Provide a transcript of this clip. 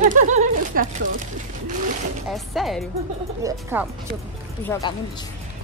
Os cachorros. É sério. Calma, deixa eu jogar no lixo.